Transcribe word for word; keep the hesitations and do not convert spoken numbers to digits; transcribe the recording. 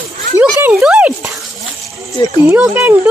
You can do it. You can.